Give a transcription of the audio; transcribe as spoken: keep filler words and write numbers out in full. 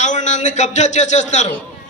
ఆవరణాన్ని కబ్జా చేసేస్తున్నారు.